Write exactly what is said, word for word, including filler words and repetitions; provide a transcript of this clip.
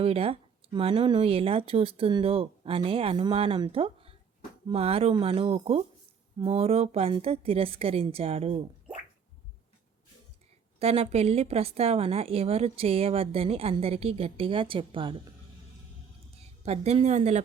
ఆవిడ మనును ఎలా చూస్తుందో అనే అనుమానంతో మారు మనువుకు మోరోపంత్ తిరస్కరించాడు. తన పెళ్ళి ప్రస్తావన ఎవరూ చేయవద్దని అందరికీ గట్టిగా చెప్పాడు. పద్దెనిమిది వందల.